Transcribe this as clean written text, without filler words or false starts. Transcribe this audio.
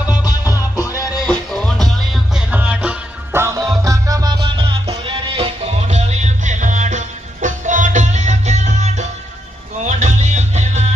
बाबाना पोऱ्या रे कोंडळी खेलाडो, अमो काका बाबाना पोऱ्या रे कोंडळी खेलाडो, कोंडळी खेलाडो, कोंडळी.